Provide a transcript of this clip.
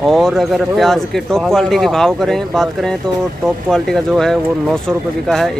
और अगर प्याज के टॉप क्वालिटी की भाव करें, बात करें तो टॉप क्वालिटी का जो है वो 900 रुपये बिका है।